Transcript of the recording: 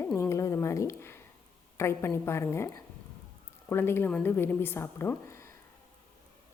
நீங்களும் இது மாதிரி ட்ரை பண்ணி பாருங்கள். குழந்தைகளும் வந்து விரும்பி சாப்பிடும்.